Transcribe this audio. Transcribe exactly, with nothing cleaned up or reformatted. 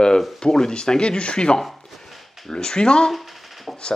pour le distinguer du suivant. Le suivant, ça